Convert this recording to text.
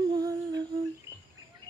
Malam.